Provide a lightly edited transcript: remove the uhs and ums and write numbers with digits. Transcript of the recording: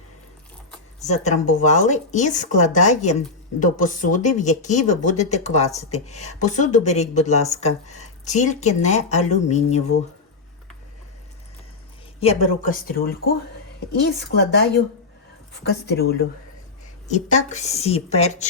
Затрамбували і складаємо до посуди, в якій ви будете квасити. Посуду беріть, будь ласка, тільки не алюмінієву. Я беру кастрюльку і складаю в кастрюлю. І так всі перчики.